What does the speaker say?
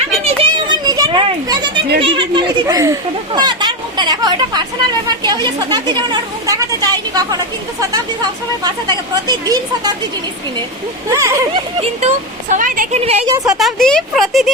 আমি নিজেই আমার নিজের পেজেতে নিজেই হাততালি দিচ্ছি। না, তার মুখটা দেখো, এটা পার্সোনাল ব্যাপার। কেউ যে শতাব্দী যেমন ওর মুখ দেখাতে চায়নি কখনো, কিন্তু শতাব্দী সবসময় পাশে থাকে, প্রতিদিন শতাব্দী জিনিস কিনে। হ্যাঁ, কিন্তু সবাই দেখে নিবে, এই যে শতাব্দী প্রতিদিন।